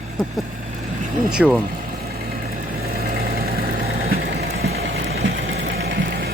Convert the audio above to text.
Нічого.